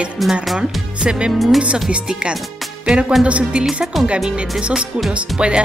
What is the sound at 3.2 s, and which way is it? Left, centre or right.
Speech, right.